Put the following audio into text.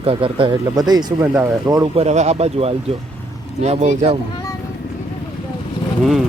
કરતા એટલે બધી સુગંધ આવે રોડ ઉપર. હવે આ બાજુ હાલજો, ત્યાં બહુ જાવ.